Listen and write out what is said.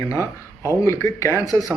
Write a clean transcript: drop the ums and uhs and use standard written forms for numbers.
அவங்களுக்கு கேன்சர்.